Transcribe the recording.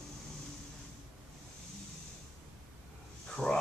Cross.